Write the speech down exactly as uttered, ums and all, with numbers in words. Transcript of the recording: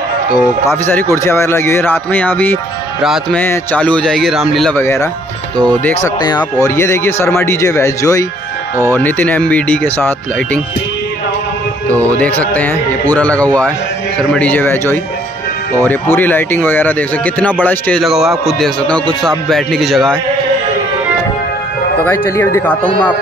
तो काफ़ी सारी कुर्सियाँ वगैरह लगी हुई है। रात में यहाँ भी रात में चालू हो जाएगी रामलीला वगैरह, तो देख सकते हैं आप। और ये देखिए शर्मा डीजे वैजोई और नितिन M B D के साथ लाइटिंग, तो देख सकते हैं ये पूरा लगा हुआ है शर्मा डीजे वैजोई। और ये पूरी लाइटिंग वगैरह देख सकते हैं, कितना बड़ा स्टेज लगा हुआ है आप खुद देख सकते हो। कुछ साफ बैठने की जगह है। तो भाई चलिए अभी दिखाता हूँ मैं आपको।